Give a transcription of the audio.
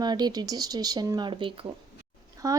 ಮಾಡಿ ರಿಜಿಸ್ಟ್ರೇಷನ್ ಮಾಡಬೇಕು.